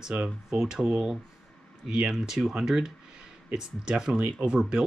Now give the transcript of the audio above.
It's a Votol EM200. It's definitely overbuilt.